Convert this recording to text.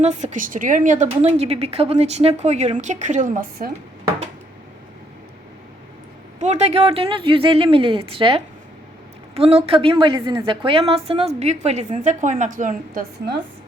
Sıkıştırıyorum ya da bunun gibi bir kabın içine koyuyorum ki kırılmasın. Burada gördüğünüz 150 mililitre. Bunu kabin valizinize koyamazsınız. Büyük valizinize koymak zorundasınız.